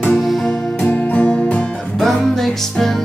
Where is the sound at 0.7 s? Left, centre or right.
Left.